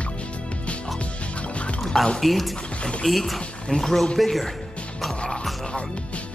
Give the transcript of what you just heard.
I'll eat and eat and grow bigger.